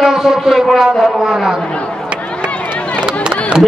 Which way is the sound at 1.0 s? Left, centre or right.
Centre.